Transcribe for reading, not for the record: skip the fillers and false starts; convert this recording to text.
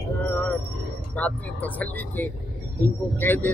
बातें तसल्ली के इनको कह दे।